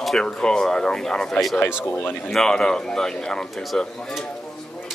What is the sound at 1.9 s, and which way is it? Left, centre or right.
Speech, left.